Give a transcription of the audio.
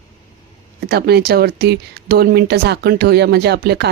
आता आपण याच्यावरती 2 मिनटं झाकण ठेवूया, म्हणजे आपले.